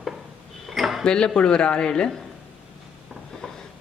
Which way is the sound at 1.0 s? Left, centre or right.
Left.